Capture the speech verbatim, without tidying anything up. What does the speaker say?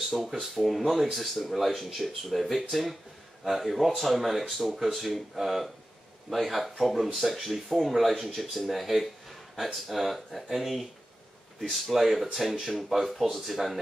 Stalkers form non-existent relationships with their victim. Uh, erotomanic stalkers who uh, may have problems sexually form relationships in their head at, uh, at any display of attention, both positive and negative.